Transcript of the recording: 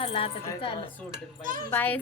आता ते चालू. सोडलं. बाय.